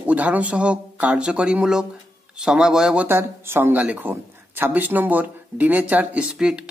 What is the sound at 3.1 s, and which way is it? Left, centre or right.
Speech, right.